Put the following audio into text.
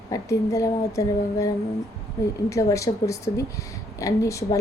పట్టిందల అవుతున్న బంగారం, ఇంట్లో వర్షం కురుస్తుంది, అన్ని శుభాలు.